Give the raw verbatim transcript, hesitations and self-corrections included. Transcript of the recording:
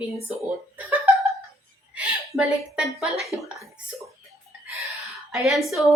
Suot. Baliktad pala yung aking suot. Ayan, so.